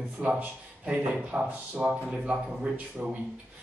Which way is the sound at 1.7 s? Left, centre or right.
Right.